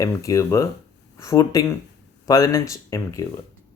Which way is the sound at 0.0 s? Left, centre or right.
Centre.